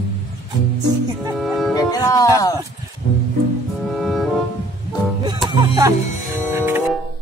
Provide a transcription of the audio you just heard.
Kira.